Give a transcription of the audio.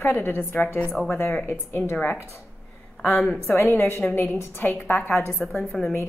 Credited as directors or whether it's indirect. So any notion of needing to take back our discipline from the media.